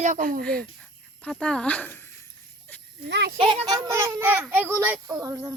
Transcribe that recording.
এরকম হবে। ফাতা। না, সেরকম হবে না। এগুলো।